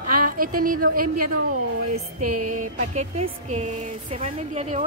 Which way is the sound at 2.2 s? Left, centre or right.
Right.